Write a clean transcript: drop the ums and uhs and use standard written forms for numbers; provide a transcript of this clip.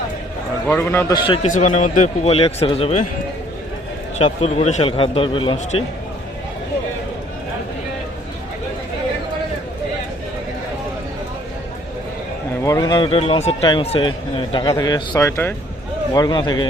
আর বরগুনার উদ্দেশ্যে কিছুক্ষণের মধ্যে পূবালী এক ছেড়ে যাবে। চাঁদপুর বরিশাল ঘাট ধরবে লঞ্চটি। বরগুনা রুটের লঞ্চের টাইম হচ্ছে ঢাকা থেকে 6টায়, বরগুনা থেকে।